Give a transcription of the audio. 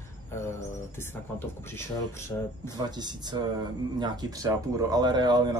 Ty jsi na kvantovku přišel před 2000, nějaký 3,5 roku, ale reálně.